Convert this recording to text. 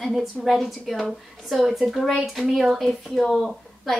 And it's ready to go. So it's a great meal if you're like